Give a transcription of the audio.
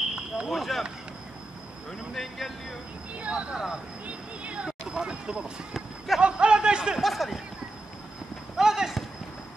Hocam önümde engelliyor. Topa bas. Gel. Al değiştir. Bas kaleye. Al değiştir.